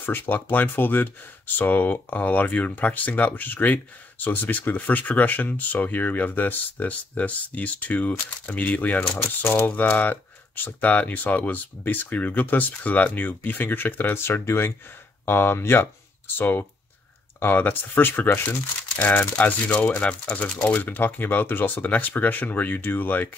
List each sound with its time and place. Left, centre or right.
0.0 s speech: left
16.3 s speech: left
19.0 s speech: left
20.8 s speech: left